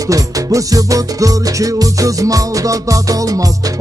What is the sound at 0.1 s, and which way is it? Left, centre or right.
Music, right.